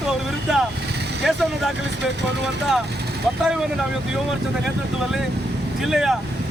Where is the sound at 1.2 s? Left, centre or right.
Centre.